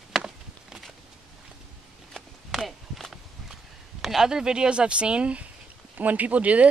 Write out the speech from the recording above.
Okay. In other videos I've seen, when people do